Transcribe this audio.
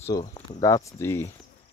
So that's the